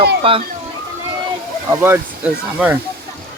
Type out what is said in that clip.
Pa. Awards, summer.